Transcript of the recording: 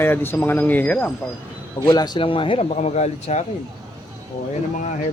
Kaya di sa mga nanghihiram. Pag wala silang mahiram, baka magalit sa akin. O, ayan ang mga.